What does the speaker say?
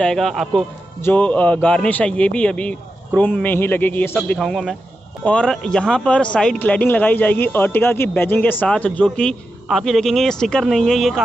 जाएगा। आपको जो गार्निश है ये भी अभी क्रोम में ही लगेगी, ये सब दिखाऊंगा मैं। और यहाँ पर साइड क्लैडिंग लगाई जाएगी अर्टिगा की बैजिंग के साथ, जो कि आप ये देखेंगे ये स्टिकर नहीं है, ये।